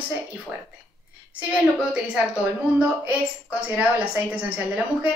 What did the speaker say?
Y fuerte. Si bien lo puede utilizar todo el mundo, es considerado el aceite esencial de la mujer.